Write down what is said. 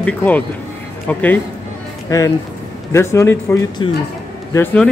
Be cold, okay? And there's no need for you to.